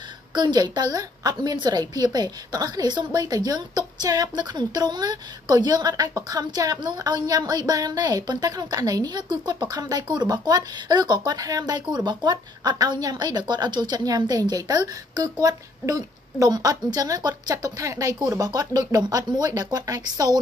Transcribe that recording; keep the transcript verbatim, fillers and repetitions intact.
គឺនិយាយទៅអត់មានសេរីភាពទេទាំងអស់គ្នា។ សំបីតែយើងទុកចាបនៅក្នុងទ្រុង ក៏យើងអត់អាចបង្ខំចាបនោះឲ្យញ៉ាំអីបានដែរ ប៉ុន្តែក្នុងករណីនេះ គឺគាត់បង្ខំដៃគូរបស់គាត់ ឬក៏គាត់ហាមដៃគូរបស់គាត់អត់ឲ្យញ៉ាំអីដែលគាត់អត់ចូលចិត្តញ៉ាំទេ។ និយាយទៅគឺគាត់ដូចដុំឥដ្ឋអញ្ចឹង គាត់ចាត់ទុកថាដៃគូរបស់គាត់ដូចដុំឥដ្ឋមួយដែលគាត់អាចសូន។